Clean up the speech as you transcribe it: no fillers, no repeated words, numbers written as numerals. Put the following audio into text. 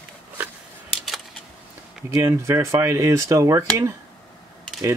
Again, verify it is still working. It